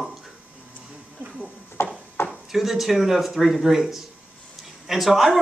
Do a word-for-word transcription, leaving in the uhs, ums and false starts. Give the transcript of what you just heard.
To the tune of three degrees. And so I wrote